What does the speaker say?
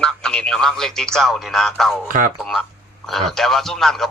มักอันนี้นะ มักเลขติดเก้านี่นะ เก้า ครับ ผมมัก ครับ แต่ว่าซุมนั้นก็